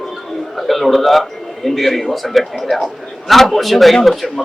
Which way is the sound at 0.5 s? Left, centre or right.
Centre.